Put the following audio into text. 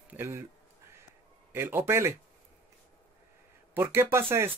El OPL. ¿Por qué pasa esto?